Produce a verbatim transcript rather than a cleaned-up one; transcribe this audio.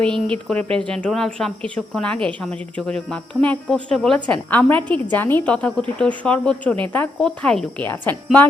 ইঙ্গিত করে president Donald Trump কিছুক্ষণ আগে সামাজিক যোগাযোগ মাধ্যমে এক পোস্টে বলেছেন, আমরা ঠিক জানি তথাকথিত সর্বোচ্চ নেতা কোথায় লুকিয়ে আছেন।